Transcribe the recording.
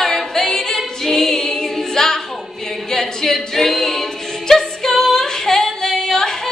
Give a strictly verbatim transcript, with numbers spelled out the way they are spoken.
And faded jeans. I hope you get your dreams. Just go ahead, lay your head.